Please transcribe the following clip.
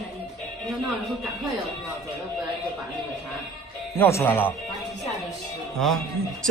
你要闹的时候赶快要尿走，要不然就把那个啥尿出来了，把底下都湿了。啊，这。